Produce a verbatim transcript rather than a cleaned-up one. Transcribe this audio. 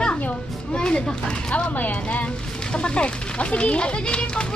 Inyo. Ay, nadaka. Ah, mamaya na. Kapatid. O, sige. Ito din yung.